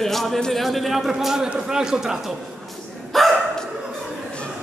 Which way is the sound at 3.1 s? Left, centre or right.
Centre.